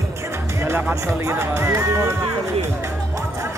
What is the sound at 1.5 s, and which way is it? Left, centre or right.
Speech, right.